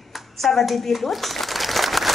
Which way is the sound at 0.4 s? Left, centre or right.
Centre.